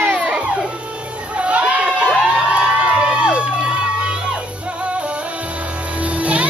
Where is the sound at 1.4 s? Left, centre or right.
Right.